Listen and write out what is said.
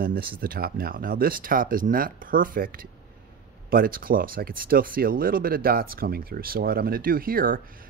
Then this is the top now. Now this top is not perfect, but it's close. I could still see a little bit of dots coming through. So what I'm going to do here